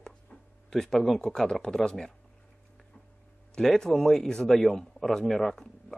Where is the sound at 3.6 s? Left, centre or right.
Centre.